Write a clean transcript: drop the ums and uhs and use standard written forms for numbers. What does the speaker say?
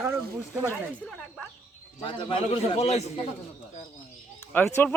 বুঝতে পারি নাই। মনে করেছে পলাইছি। চল।